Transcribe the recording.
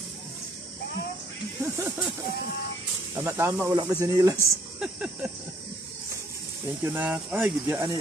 Tama-tama, wala ko sinilas. Thank you na. Ay, gibiyaan ni.